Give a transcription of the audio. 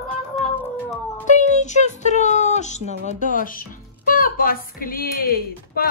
Да ничего страшного, Даша. Папа склеит.